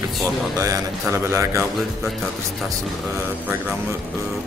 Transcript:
Formada, yəni tələbələri qəbul ediblər, tədris təhsil proqramı.